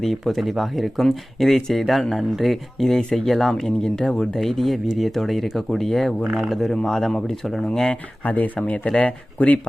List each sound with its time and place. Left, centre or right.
0.0 s speech: centre
6.2 s speech: centre
6.5 s speech: centre
7.6 s speech: centre
8.2 s speech: left